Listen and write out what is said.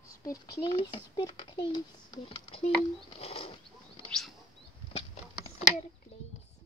Sparkly, sparkly, sparkly. Sparkly.